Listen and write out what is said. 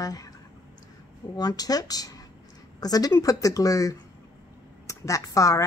I want it, because I didn't put the glue that far